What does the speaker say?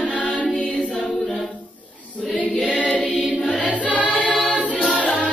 Ntizabura kurengera intore zayo.